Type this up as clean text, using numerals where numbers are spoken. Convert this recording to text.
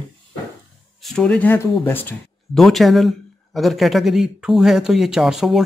Storage है तो वो बेस्ट है। 2 चैनल, अगर कैटेगरी 2 है तो ये 400 वोल्ट।